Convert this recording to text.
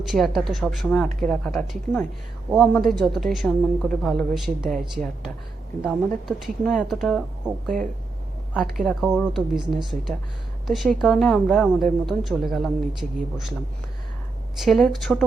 চেয়ারটা তো সবসময় আটকে রাখাটা ঠিক নয়। ও আমাদের যতটাই সম্মান করে ভালোবেসে দেয় চেয়ারটা, কিন্তু আমাদের তো ঠিক নয় এতটা ওকে আটকে রাখা, ওরও তো বিজনেস ওইটা। তো সেই কারণে আমরা আমাদের মতন চলে গেলাম, নিচে গিয়ে বসলাম। ছেলের ছোট।